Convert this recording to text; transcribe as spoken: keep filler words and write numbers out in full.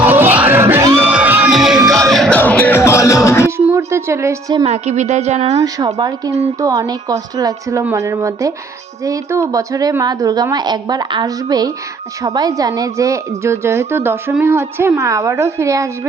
শেষ মুহূর্তে চলে এসেছে মাকে বিদায় জানানো। সবার কিন্তু অনেক কষ্ট লাগছিল মনের মধ্যে, যেহেতু বছরে মা দুর্গা মা একবার আসবেই, সবাই জানে যে যেহেতু দশমী হচ্ছে মা আবারও ফিরে আসবে।